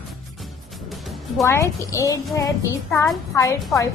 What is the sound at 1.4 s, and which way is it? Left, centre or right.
A woman's voice, centre.